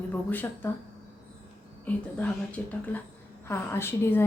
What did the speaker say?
बघू शकता, इथं धागा चिटकला. हा, अशी डिझाईन.